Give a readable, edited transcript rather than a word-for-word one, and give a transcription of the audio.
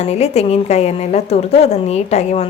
ನಾನಿಲ್ಲಿ ತೆಂಗಿನಕಾಯಿಯನ್ನೆಲ್ಲ ತುರಿದು ಅದನ್ನು ನೀಟಾಗಿ ಒಂದು